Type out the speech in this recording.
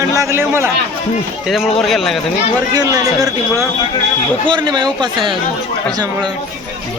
लागले मला. त्याच्यामुळे वर गेला नाही का तुम्ही? वर गेलो नाही गर्दीमुळं. पौर्णिमा आहे, उपास आहे अजून, त्याच्यामुळं.